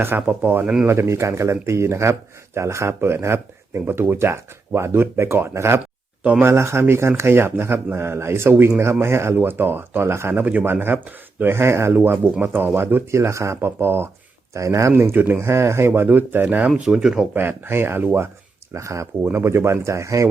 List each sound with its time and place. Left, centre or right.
0.2 s speech: right
0.6 s speech: centre
0.9 s speech: right
10.4 s speech: right
11.5 s speech: right
12.4 s speech: right
13.6 s speech: right
14.5 s speech: right
14.9 s speech: right
15.9 s speech: right; by 17.2 s centre
17.3 s speech: right
18.7 s speech: right
19.2 s speech: right